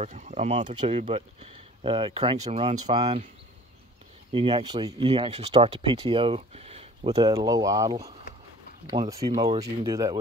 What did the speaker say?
A month or two, but it cranks and runs fine. You can actually start the PTO with a low idle. One of the few mowers you can do that with.